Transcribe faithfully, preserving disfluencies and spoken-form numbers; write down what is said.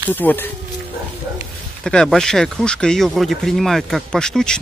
Тут вот такая большая кружка, ее вроде принимают как поштучно.